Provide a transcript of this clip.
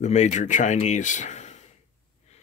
The major Chinese.